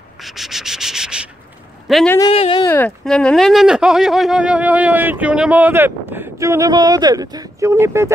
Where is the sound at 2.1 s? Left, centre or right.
Left.